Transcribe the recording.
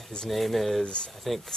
His name is, I think,